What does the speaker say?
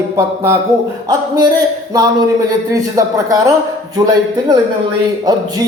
24. ಆತ್ಮೀಯರೇ, ನಾನು ನಿಮಗೆ ತಿಳಿಸಿದ ಪ್ರಕಾರ ಜುಲೈ ತಿಂಗಳಿನಲ್ಲಿ ಅರ್ಜಿ.